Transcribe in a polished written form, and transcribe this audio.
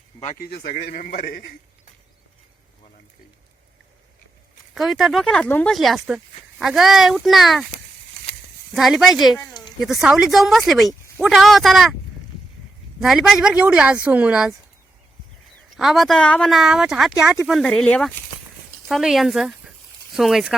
बाकीचे सगळे मेंबर आहे. बोला ना काही. कविता डोक्याला हात लावून बसली असतं. अगं उठ ना, झाली पाहिजे. इथं सावलीत जाऊन बसले बाई. उठा हो, चला, झाली पाहिजे बरं का एवढी आज सोंगून आज. आबा तर आबा ना, आबाच्या हाती हाती पण धरेल. बा चालू आहे यांचं सोंगायचं.